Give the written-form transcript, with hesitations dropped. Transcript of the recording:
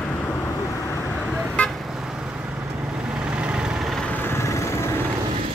(no speech)